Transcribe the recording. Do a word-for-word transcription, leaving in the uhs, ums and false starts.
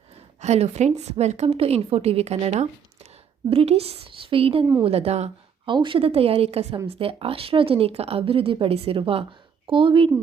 Hello friends, welcome to Info T V Kannada. British Sweden ಮೂಲದ ಔಷಧ ತಯಾರಿಕಾ ಸಂಸ್ಥೆ ಆಸ್ಟ್ರಾಜೆನಿಕಾ ಅಭಿವೃದ್ಧಿಪಡಿಸಿರುವ ಕೋವಿಡ್.